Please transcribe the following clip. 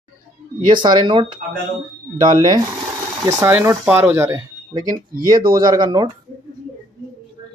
ये सारे नोट डाल लें, ये सारे नोट पार हो जा रहे हैं, लेकिन ये 2000 का नोट।